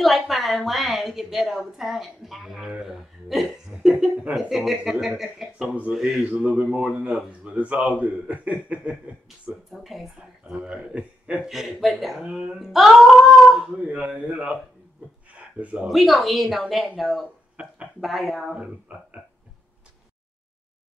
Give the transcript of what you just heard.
Like fine wine, we get better over time. Yeah. Some of us aged a little bit more than others, but it's all good. So, It's okay, sir. All right. But no. Oh, You know, it's all we gonna end on that note. Bye, y'all. good.